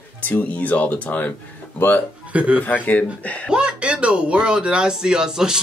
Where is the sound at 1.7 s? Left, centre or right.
Left.